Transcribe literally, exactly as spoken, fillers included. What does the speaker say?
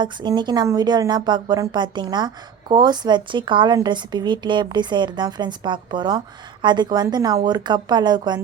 இன்றைக்கி நம்ம வீடியோவில் என்ன பார்க்க போகிறோம்னு பார்த்தீங்கன்னா, கோஸ் வச்சு காளான் ரெசிபி வீட்டிலே எப்படி செய்கிறது தான் ஃப்ரெண்ட்ஸ் பார்க்க போகிறோம். அதுக்கு வந்து நான் ஒரு கப் அளவுக்கு வந்து.